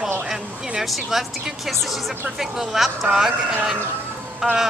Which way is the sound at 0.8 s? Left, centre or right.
Centre.